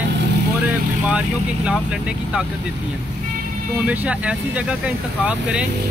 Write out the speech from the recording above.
और बीमारियों के ख़िलाफ़ लड़ने की ताकत देती हैं। तो हमेशा ऐसी जगह का इंतखाब करें।